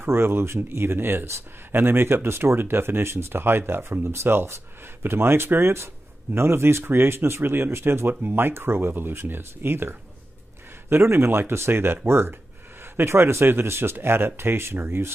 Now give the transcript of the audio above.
Macroevolution even is, and they make up distorted definitions to hide that from themselves. But to my experience, none of these creationists really understands what microevolution is either. They don't even like to say that word. They try to say that it's just adaptation or